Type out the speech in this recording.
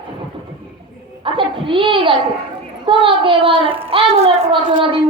আচ্ছা ঠিক আছে, তোমাকে এবার এমন এক রচনা দিব।